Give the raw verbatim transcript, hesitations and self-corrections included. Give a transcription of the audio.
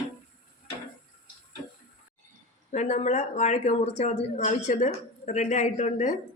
നമ്മൾ വാഴയ്ക്ക മുറിച്ച് ആവശ്യത് റെഡി ആയിട്ടുണ്ട്.